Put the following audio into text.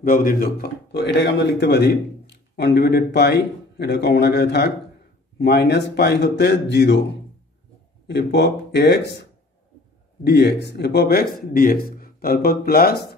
ব্যবধির যোগফল। তো এটাকে আমরা লিখতে পারি ওয়ান ডিভাইডেড পাই, এটা কমন আকারে থাক, মাইনাস পাই হতে zero f of x dx, f of x dx, তারপর প্লাস।